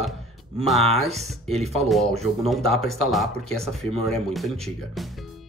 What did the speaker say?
Mas ele falou, ó, o jogo não dá para instalar porque essa firmware é muito antiga.